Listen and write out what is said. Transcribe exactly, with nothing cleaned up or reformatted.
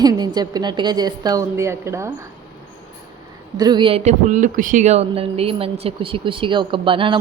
నేను చెప్పినట్టుగా చేస్తూ ఉంది అక్కడ. ధృవి అయితే ఫుల్ ఖుషిగా ఉందండి, మంచిగా ఖుషి ఖుషిగా ఒక బనానా.